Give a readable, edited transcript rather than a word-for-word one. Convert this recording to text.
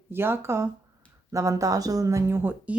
Яка навантажили на нього. І